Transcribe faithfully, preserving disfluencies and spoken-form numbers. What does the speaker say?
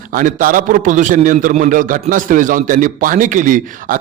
आणि तारापूर प्रदूषण नियंत्रण मंडळ घटनास्थळी जाऊन त्यांनी पाहणी केली.